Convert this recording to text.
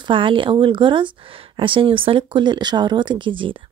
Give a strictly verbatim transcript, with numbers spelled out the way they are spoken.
وفعلي أول جرس عشان يوصلك كل الإشعارات الجديدة.